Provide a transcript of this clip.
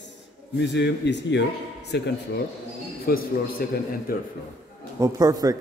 Museum is here, second floor, first floor, second and third floor. Well, perfect.